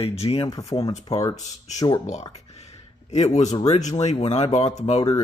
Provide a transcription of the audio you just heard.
A GM Performance Parts short block. It was originally, when I bought the motor,